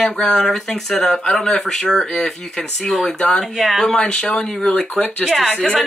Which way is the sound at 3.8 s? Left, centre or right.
Centre.